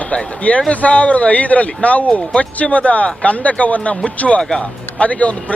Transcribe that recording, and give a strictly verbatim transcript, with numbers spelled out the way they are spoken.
ಎರಡು ಸಾವಿರದ ಐದರಲ್ಲಿ ನಾವು ಪಶ್ಚಿಮದ ಕಂದಕವನ್ನ ಮುಚ್ಚುವಾಗ ಅದಕ್ಕೆ ಒಂದು.